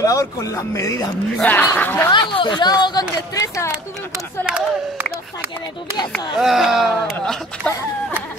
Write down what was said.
Con las medidas mías. Lo hago con destreza. Tuve un consolador, lo saqué de tu pieza. Ah.